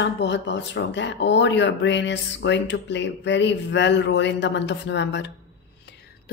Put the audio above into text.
बहुत बहुत strong है और your brain is going to play very well role in the month of November.